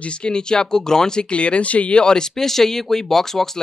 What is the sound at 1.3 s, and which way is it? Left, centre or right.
Speech, left.